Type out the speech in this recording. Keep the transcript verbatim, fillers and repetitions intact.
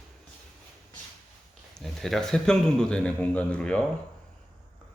네, 대략 세 평 정도 되는 공간으로요.